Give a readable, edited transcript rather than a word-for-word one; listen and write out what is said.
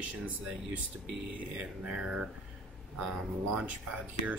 That used to be in their launch pad here.